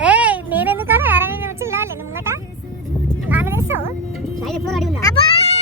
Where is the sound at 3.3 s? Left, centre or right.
Centre.